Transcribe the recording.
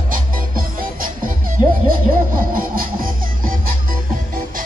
เยอะเยอะเยอะ.